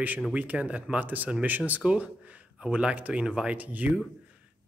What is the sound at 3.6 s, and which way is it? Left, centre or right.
Speech, right.